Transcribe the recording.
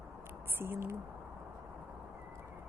Цінну.